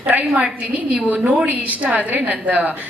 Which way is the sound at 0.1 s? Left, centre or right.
Right.